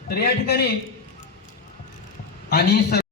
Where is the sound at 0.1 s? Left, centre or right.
Left.